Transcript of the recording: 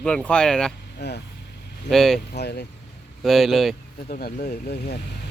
ต้นค่อยเลยนะ เออ เลย ค่อยเลย เลยเลย แต่ตรงนั้นเลยเลยเฮียน